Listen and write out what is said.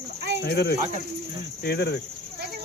इधर देख, इधर देख.